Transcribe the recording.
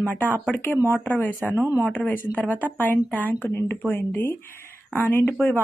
అప్పటికే మోటార్ వేసాను. మోటార్ వేసిన తర్వాత పైన ట్యాంక్ నిండిపోయింది. నిండిపోయి.